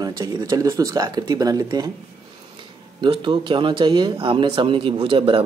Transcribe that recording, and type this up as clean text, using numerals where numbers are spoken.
होना चाहिए। तो चलिए दोस्तों इसका आकृति बना लेते हैं। दोस्तों क्या होना चाहिए, आमने सामने की भुजा बराबर।